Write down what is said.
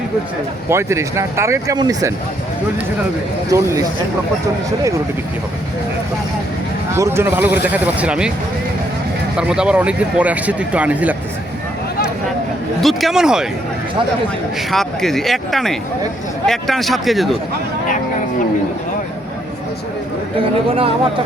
35 না? টার্গেট কেমন নিচ্ছেন? 40। 1,40,000 হলে এই গরুটি বিক্রি হবে। গরুর জন্য ভালো করে দেখাতে পারছি না আমি, তার মধ্যে আবার অনেকদিন পরে আসছি তো একটু আনিজি লাগতেছে। দুধ কেমন হয়? 7 কেজি। এক টানে, এক টানে 7 কেজি দুধ।